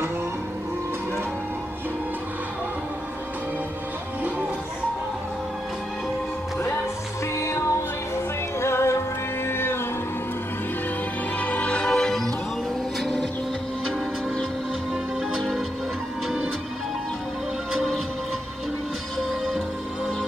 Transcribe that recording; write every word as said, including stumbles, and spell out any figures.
That's the only thing I really know.